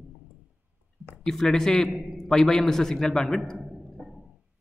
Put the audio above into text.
If let us say pi by m is the signal bandwidth,